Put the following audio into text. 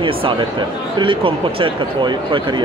Savete prilikom početka tvoje karijere?